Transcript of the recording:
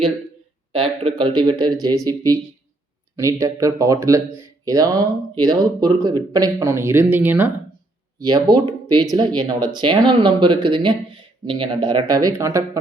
Tractor, cultivator, JCB, mini tractor, power tiller ஏதாவது பொருட்களை விற்பனை பண்ணணும் இருந்தீங்கன்னா எபோட் பேஜில் என்னோடய சேனல் நம்பர் இருக்குதுங்க. நீங்கள் என்ன டேரெக்டாகவே கான்டாக்ட்.